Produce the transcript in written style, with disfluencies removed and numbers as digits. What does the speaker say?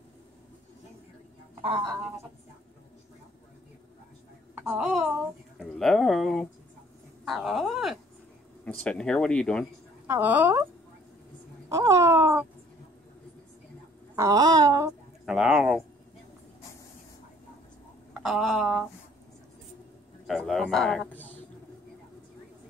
Hello. I'm sitting here. What are you doing? Hello. Hello, Max.